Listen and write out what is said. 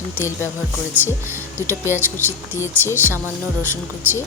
তেল ব্যবহার করেছি। দুটো পেঁয়াজ কুচি দিয়েছি, সামান্য রসুন কুচি।